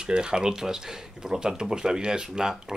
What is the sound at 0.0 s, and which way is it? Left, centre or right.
Speech, centre.